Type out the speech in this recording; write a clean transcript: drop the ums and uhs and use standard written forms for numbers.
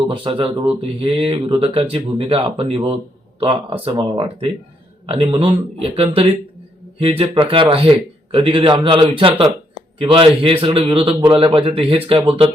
भ्रष्टाचार करू, तर हे विरोधकांची भूमिका आपण निभावतो असं मला वाटते. आणि म्हणून एकंदरीत हे जे प्रकार आहे, कधी कधी आम्हाला विचारतात की बा हे सगळे विरोधक बोलायला पाहिजे, ते हेच काय बोलतात.